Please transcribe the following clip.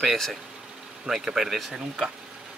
GPS. No hay que perderse nunca.